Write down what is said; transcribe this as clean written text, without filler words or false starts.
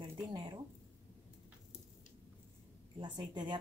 Del dinero. El aceite de